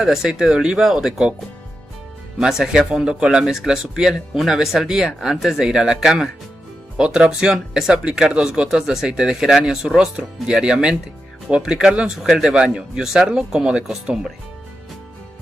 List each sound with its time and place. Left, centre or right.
0.0 s speech: centre
2.3 s speech: centre